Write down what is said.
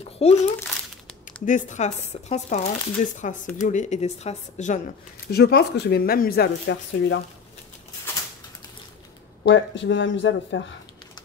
Rouge, des strass transparents, des strass violets et des strass jaunes. Je pense que je vais m'amuser à le faire, celui-là. Ouais, je vais m'amuser à le faire.